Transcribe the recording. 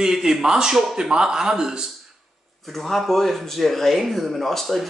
Det er meget sjovt, det er meget anderledes. For du har både, jeg synes, siger, renhed, men også stadig.